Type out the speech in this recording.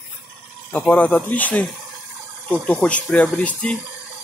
Аппарат отличный. Тот, кто хочет приобрести.